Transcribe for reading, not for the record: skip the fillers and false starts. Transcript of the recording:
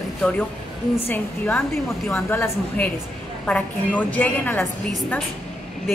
Territorio, incentivando y motivando a las mujeres para que no lleguen a las listas.